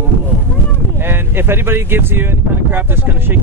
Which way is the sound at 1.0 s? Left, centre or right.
Right.